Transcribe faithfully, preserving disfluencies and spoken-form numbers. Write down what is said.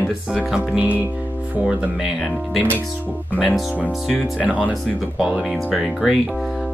This is a company for the man. They make sw- men's swimsuits, and honestly, the quality is very great.